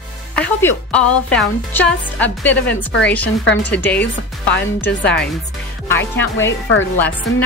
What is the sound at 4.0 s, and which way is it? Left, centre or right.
Speech, left.